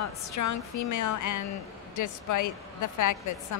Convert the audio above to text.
Strong female, and despite the fact that some